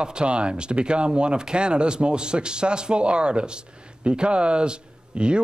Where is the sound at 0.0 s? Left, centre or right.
Right.